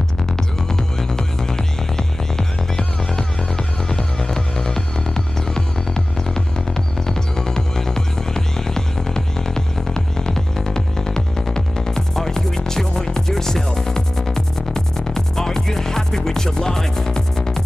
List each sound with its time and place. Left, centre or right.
0.7 s music: centre